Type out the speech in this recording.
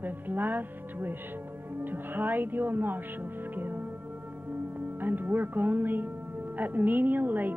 Last wish to hide your martial skill and work only at menial labor.